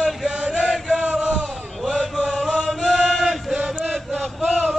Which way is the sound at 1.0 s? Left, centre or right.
Right.